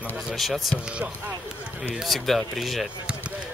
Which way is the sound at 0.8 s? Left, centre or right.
Right.